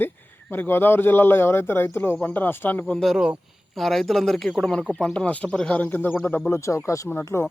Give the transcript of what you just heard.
మరి గోదావరి జిల్లాలో ఎవరైతే రైతులు పంట నష్టాన్ని పొందారో ఆ రైతులందరికీ కూడా మనకు పంట నష్టపరిహారం కింద కూడా డబ్బులు వచ్చే అవకాశం ఉన్నట్లు.